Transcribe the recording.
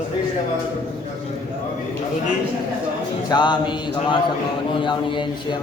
સ્વામી ગમાસમોની.